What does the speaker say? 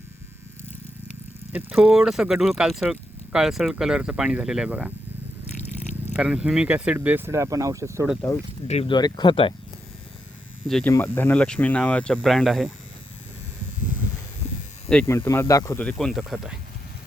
हे थोडंसं गढूळ काळसर काळसर कलरचं पाणी झालेलं आहे बघा, कारण humic acid based आपण औषध सोडत आहोत ड्रीपद्वारे. खत आहे जे की धनलक्ष्मी नावाच्या ब्रँड आहे. एक मिनिट, तुम्हाला दाखवतो ते कोणतं खत आहे.